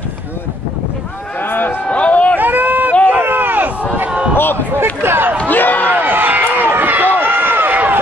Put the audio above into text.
Good. Up! Pick that! Yeah! Go!